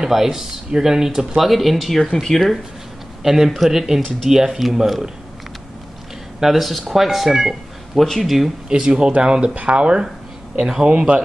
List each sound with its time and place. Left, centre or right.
0.0 s speech: centre
6.4 s speech: centre
8.6 s speech: centre